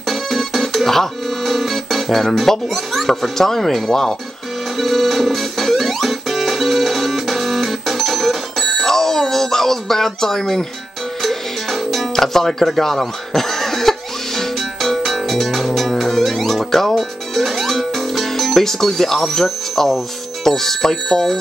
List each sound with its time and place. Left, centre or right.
0.1 s music: centre
3.2 s speech: centre
4.7 s music: centre
20.4 s speech: centre